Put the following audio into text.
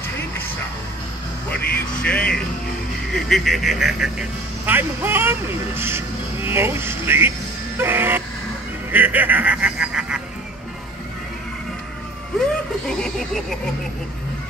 Take some. What do you say? I'm harmless. Mostly.